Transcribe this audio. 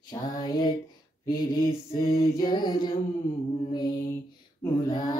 शायद फिर इस जन्म में मुलाकात।